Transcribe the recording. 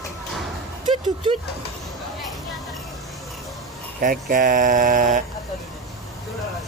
Tut, tut, tut. Kakak.